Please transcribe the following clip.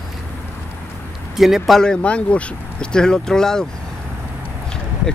Tiene palo de mangos, este es el otro lado.